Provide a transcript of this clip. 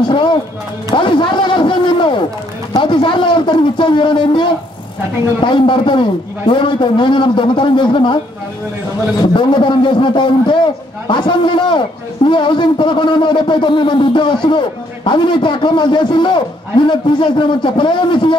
రావు 10 సార్లు కలిసాను నిన్ను, 10 సార్లు వెళ్తాను. ఇచ్చే వీరనేంది? టైం పడుతుంది. ఏమైతుంది? నేను దొంగతనం చేసినామా? దొంగతనం చేసినట్టు ఉంటే అసెంబ్లీలో ఈ హౌసింగ్ 1179 మంది ఉద్యోగస్తులు అవినీతి అక్రమాలు చేసిండు, వీళ్ళని తీసేసినామని చెప్పలేదా మీ సీఎం?